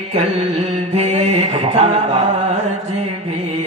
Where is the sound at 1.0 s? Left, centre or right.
Right.